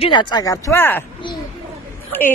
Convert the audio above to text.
ჯინა წაგართვა? კი.